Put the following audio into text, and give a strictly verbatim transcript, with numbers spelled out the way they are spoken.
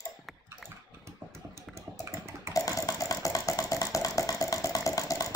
(no speech)